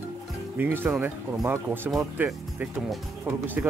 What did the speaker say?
右下のね、このマークを押してもらって、ぜひとも登録してください。